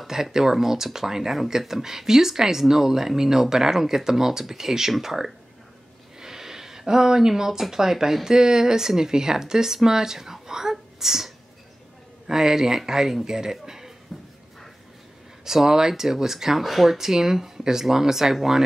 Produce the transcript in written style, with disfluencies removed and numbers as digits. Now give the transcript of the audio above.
The heck they were multiplying. I don't get them. If you guys know, let me know, but I don't get the multiplication part. Oh, and you multiply by this, and if you have this much, I go, what? I didn't get it. So all I did was count 14 as long as I wanted.